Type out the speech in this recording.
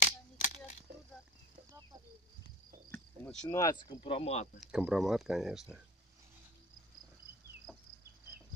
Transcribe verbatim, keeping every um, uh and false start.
Они все оттуда туда полезли. Начинается компромат. Компромат, конечно.